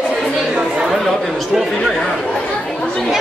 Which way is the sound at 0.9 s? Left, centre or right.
Centre.